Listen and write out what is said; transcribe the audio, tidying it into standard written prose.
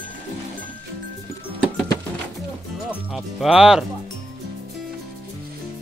Sabar.